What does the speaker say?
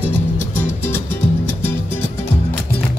(no speech)